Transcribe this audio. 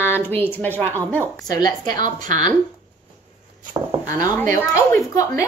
And we need to measure out our milk. So let's get our pan and our milk. Oh, we've got milk.